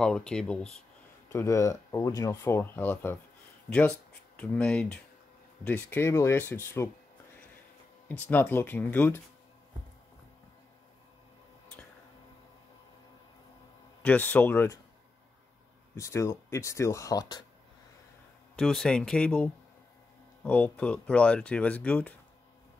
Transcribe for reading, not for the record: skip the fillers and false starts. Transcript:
Power cables to the original 4 LFF. Just to made this cable. Yes, it's not looking good. Just soldered. It's still hot. Two same cable, all polarity was good.